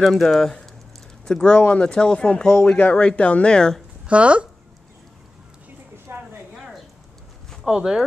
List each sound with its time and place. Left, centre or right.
0.0 s speech: centre
2.7 s speech: left
4.1 s speech: right
6.1 s a sound: right
6.5 s a sound: centre
7.6 s speech: centre